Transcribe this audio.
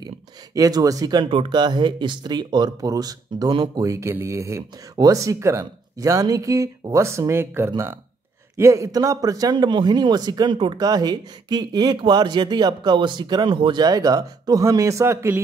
ये जो वशीकरण टोटका है स्त्री और पुरुष दोनों कोई के लिए है। वशीकरण यानी कि वश में करना, यह इतना प्रचंड मोहिनी वशीकरण टोटका है कि एक बार यदि आपका वशीकरण हो जाएगा तो हमेशा के लिए।